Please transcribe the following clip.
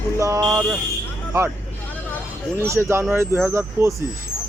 Cooler হাট 19শে জানুয়ারি 2025।